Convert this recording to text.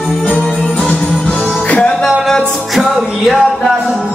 必ず今夜だ。